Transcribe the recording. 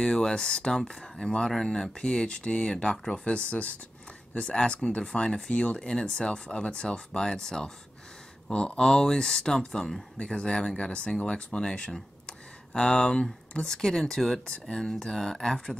To stump a modern PhD, a doctoral physicist, just ask them to define a field in itself, of itself, by itself. We'll always stump them because they haven't got a single explanation. Let's get into it, and after